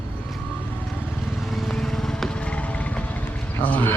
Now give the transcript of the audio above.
Oh.